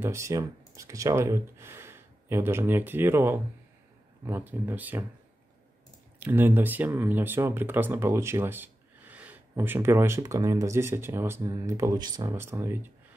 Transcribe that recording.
Windows 7. Скачал я его даже не активировал. Вот Windows 7. И на Windows 7 у меня все прекрасно получилось. В общем, первая ошибка на Windows 10 у вас не получится восстановить.